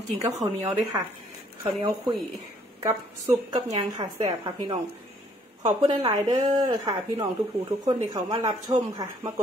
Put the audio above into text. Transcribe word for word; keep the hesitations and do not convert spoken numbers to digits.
กินกับข้าวเหนียวด้วยค่ะข้าวเหนียวคุยกับซุปกับยางค่ะแซ่บค่ะพี่น้อง ขอบคุณหลายๆเด้อค่ะ พี่น้องทุกผู้ทุกคนที่เขามารับชมค่ะมากด